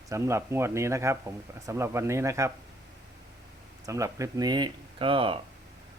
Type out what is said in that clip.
สำหรับงวดนี้นะครับผมสำหรับวันนี้นะครับ สำหรับคลิปนี้ก็